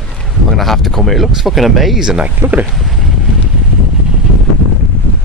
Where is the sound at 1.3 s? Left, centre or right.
Centre.